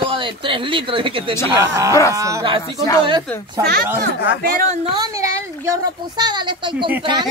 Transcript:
De 3 litros que tenía. Así con todo este. Pero no, mira, yo ropa usada le estoy comprando.